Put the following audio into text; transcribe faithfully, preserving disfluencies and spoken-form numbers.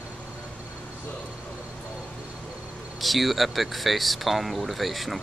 Cue epic facepalm motivational.